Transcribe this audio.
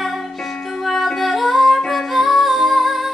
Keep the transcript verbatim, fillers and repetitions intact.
The world better prepare.